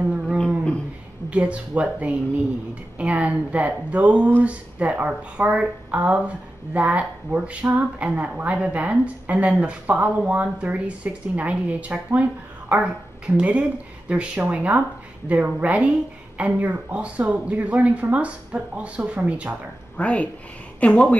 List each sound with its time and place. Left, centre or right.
0.0 s a sound: centre
1.3 s speech: centre
20.0 s speech: centre